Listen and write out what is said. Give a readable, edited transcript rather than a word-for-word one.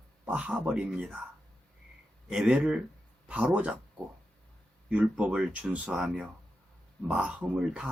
빠하버립니다. 예배를 바로잡고 율법을 준수하며 마음을.